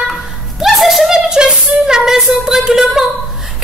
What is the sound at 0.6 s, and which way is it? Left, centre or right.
Speech, centre.